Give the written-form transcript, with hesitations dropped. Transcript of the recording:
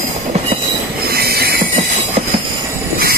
(no speech)